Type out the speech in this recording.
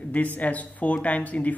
this as 4 times in the